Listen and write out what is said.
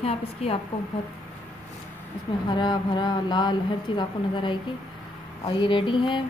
आप इसकी, आपको बहुत इसमें हरा भरा लाल हर चीज़ आपको नज़र आएगी। और ये रेडी है।